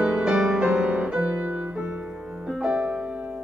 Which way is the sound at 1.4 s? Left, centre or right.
Right.